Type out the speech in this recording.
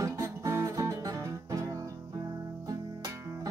(no speech)